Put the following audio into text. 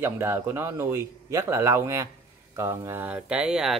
Dòng đời của nó nuôi rất là lâu nha. Còn cái.